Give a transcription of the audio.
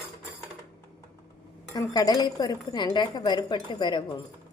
நம் கடலை பருப்பு நன்றாக வறுபட்டு வரவும்.